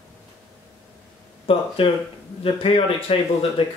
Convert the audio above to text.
But the periodic table that they